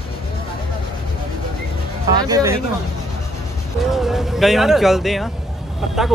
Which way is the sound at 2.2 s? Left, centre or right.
Centre.